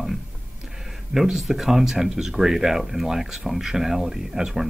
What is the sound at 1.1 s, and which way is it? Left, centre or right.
Speech, centre.